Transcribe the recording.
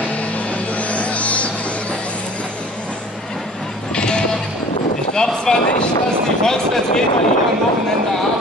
Ich glaube zwar nicht, dass die Volksvertreter hier am Wochenende arbeiten.